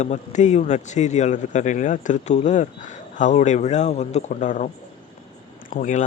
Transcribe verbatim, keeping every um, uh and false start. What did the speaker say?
மத்தேயு நற்செய்தியாளர் இருக்கார் இல்லையா, திருத்தூதர், அவருடைய விழாவை வந்து கொண்டாடுறோம். ஓகேங்களா?